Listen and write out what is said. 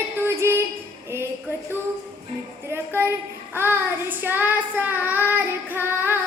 तुझी, एक तू मित्र कर आरशासारखा.